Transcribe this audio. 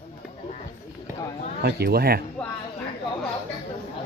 Khó chịu quá ha.